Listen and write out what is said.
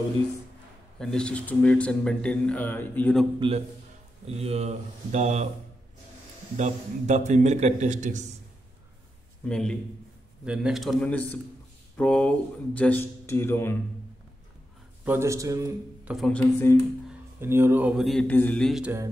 Ovaries, and it stimulates and maintain the female characteristics mainly. The next hormone is progesterone. Progesterone, the function same in your ovary, it is released. And